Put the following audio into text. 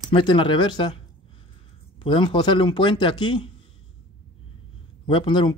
Meten la reversa. Podemos hacerle un puente aquí. Voy a poner un